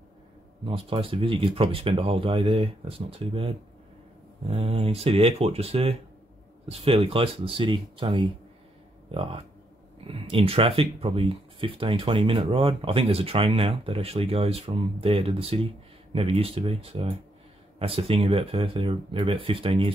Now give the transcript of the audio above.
Nice place to visit. You could probably spend a whole day there. That's not too bad. You see the airport just there. It's fairly close to the city. It's only in traffic, probably 15-20 minute ride. I think there's a train now that actually goes from there to the city. Never used to be. So that's the thing about Perth. They're about 15 years.